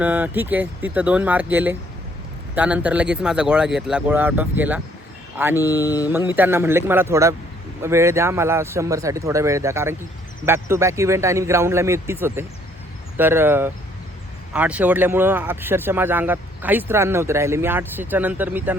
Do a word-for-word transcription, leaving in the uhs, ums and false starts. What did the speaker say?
अं, ठीक आहे, तिथं दोन मार्क गेले. त्यानंतर लगेच माझा गोळा घेतला, गोळा आउट ऑफ केला आणि मग मी त्यांना म्हणलं की मला थोडा वेळ द्या, मला शंभरसाठी थोडा वेळ द्या, कारण की back to back event आणि ग्राउंडला मी एकटीच होते. तर अं, आठशे ओढल्यामुळं अक्षरशः माझ्या अंगात काहीच त्राण नव्हते राहिले. मी आठशेच्या नंतर मी त्यांना.